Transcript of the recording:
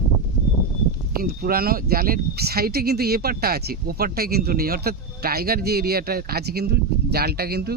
কিন্তু পুরানো জালের সাইডে কিন্তু এপারটা আছে, ওপারটায় কিন্তু নেই। অর্থাৎ টাইগার যে এরিয়াটা আছে কিন্তু জালটা কিন্তু।